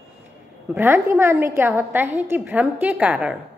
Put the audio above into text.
भ्रांतिमान में क्या होता है कि भ्रम के कारण।